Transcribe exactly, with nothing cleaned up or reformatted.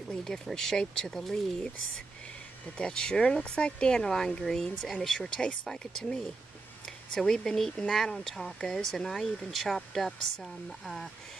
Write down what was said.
Different shape to the leaves, but that sure looks like dandelion greens, and it sure tastes like it to me. So we've been eating that on tacos, and I even chopped up some uh,